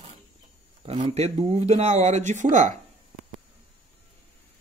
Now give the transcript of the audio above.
Para não ter dúvida na hora de furar.